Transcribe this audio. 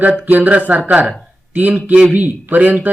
केंद्र सरकार 3 kV पर्यंत.